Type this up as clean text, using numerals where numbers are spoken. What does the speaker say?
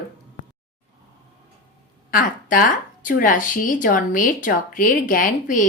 আত্মা 84 জন্মের চক্রের জ্ঞান পেয়ে।